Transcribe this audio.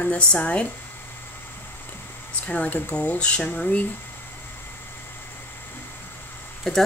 On this side, it's kind of like a gold shimmery. It does.